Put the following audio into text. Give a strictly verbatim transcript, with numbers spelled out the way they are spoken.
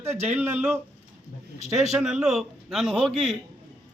ಜೈಲಿನಲ್ಲೂ ಸ್ಟೇಷನಲ್ಲೂ ನಾನು ಹೋಗಿ.